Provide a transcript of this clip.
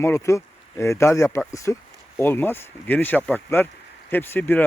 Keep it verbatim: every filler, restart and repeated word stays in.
Otu e, dar yapraklısı olmaz. Geniş yapraklar hepsi bir.